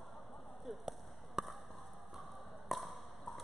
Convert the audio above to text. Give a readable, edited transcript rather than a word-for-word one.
Two.